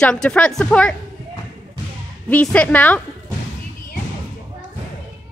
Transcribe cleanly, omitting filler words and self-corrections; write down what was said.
Jump to front support. V-sit mount.